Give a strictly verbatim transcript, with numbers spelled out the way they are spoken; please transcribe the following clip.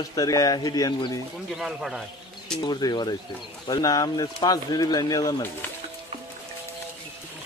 দশ তারিখে হেডি আনবো নি। কোন কি মাল ফাটায়? সিঙ্গাপুর থেকে বাড়াইছে। না, আপনি পাঁচ দিনের নিয়ে যান না।